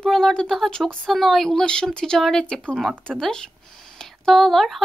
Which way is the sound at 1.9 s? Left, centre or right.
Left.